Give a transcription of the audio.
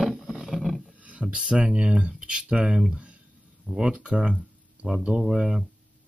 Описание почитаем. Водка плодовая.